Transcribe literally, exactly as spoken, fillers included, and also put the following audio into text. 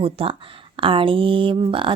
होता आणि.